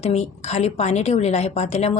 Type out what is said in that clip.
मी खाली पाणी ठेवलेलं आहे पातेल्यामध्ये.